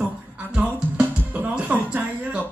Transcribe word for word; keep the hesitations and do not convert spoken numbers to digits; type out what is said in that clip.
ตกน้องน้องตกใจใช่ไหม